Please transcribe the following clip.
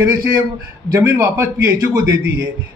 से ज़मीन वापस पीएचई को दे दी है।